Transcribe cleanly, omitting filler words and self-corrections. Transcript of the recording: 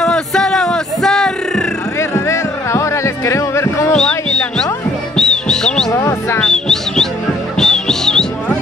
A gozar, a gozar. A ver, ahora les queremos ver cómo bailan, ¿no? Cómo gozan.